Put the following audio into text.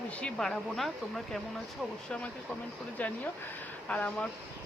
বেশি বাড়াবো না। তোমরা কেমন আছো অবশ্যই আমাকে কমেন্ট করে জানিও। আর আমার